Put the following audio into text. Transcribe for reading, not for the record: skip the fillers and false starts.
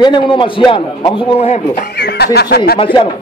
Vienen unos marcianos, vamos a poner un ejemplo. Sí, marcianos.